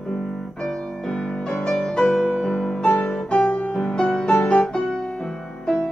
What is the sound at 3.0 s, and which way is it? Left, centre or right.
Music, centre.